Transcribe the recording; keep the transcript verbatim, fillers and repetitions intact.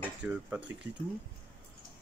Avec Patrick Litou.